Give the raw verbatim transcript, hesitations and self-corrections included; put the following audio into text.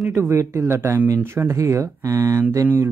You need to wait till the time mentioned here, and then you'll